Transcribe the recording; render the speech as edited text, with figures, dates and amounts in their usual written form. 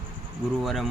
ગુરુવારે.